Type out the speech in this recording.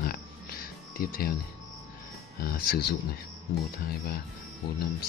Hạn. Tiếp theo này, sử dụng này, 1 2 3 4 5.